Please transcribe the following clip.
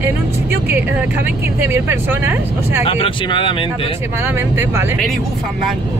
En un sitio que caben 15.000 personas, o sea que... Aproximadamente. Aproximadamente, ¿vale? Very good Fandango.